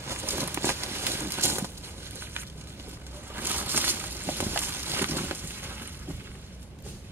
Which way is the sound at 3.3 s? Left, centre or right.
Right.